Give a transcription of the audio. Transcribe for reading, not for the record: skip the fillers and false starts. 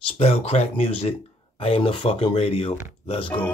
Spellcrack Music. I am the fucking radio. Let's go.